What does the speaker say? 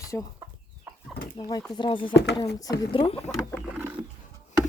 Все. Давайте зразу заберемо це відро.